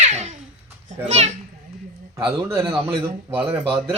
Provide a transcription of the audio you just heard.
കാരണം അതുകൊണ്ട് തന്നെ നമ്മളിത് വളരെ ഭദ്ര.